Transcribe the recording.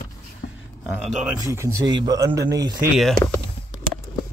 I don't know if you can see, but underneath here